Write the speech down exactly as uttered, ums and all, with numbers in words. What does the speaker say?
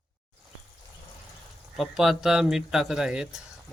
पप्पा आता मीठ टाकत आहेत.